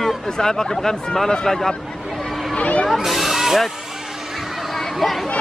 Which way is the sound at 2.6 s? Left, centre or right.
Left.